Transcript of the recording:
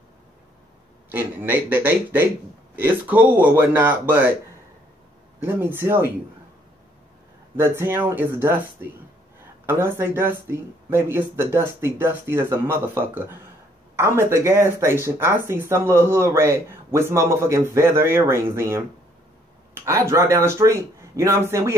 And they, it's cool or whatnot, but let me tell you, the town is dusty. When I say dusty, baby, it's the dusty, dusty as a motherfucker. I'm at the gas station. I see some little hood rat with some motherfucking feather earrings in. I drive down the street. You know what I'm saying? We